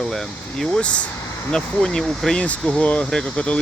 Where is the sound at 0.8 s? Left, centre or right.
Left; by 2.3 s centre.